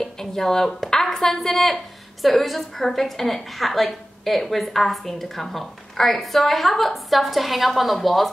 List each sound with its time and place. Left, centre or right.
0.0 s a woman's voice: centre